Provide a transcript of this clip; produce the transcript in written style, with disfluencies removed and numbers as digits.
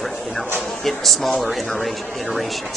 You know, smaller iterations.